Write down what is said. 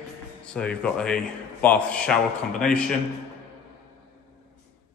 So you've got a bath shower combination.